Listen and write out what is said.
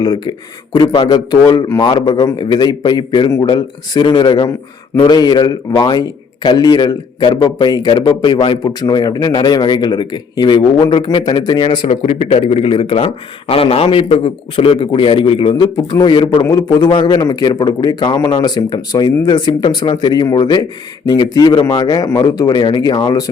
இருக்குது. குறிப்பாக தோல், மார்பகம், விதைப்பை, பெருங்குடல், சிறுநீரகம், நுரையீரல், வாய், கல்லீரல், கர்ப்பப்பை, கர்ப்பப்பை வாய் புற்றுநோய் அப்படின்னு நிறைய வகைகள் இருக்குது. இவை ஒவ்வொன்றுக்குமே தனித்தனியான சில குறிப்பிட்ட அறிகுறிகள் இருக்கலாம். ஆனால் நாம் இப்போ சொல்லியிருக்கக்கூடிய அறிகுறிகள் வந்து புற்றுநோய் ஏற்படும் போது பொதுவாகவே நமக்கு ஏற்படக்கூடிய காமனான சிம்டம்ஸ். ஸோ இந்த சிம்டம்ஸ் எல்லாம் தெரியும் பொழுதே நீங்கள் தீவிரமாக மருத்துவரை அணுகி ஆலோசனை.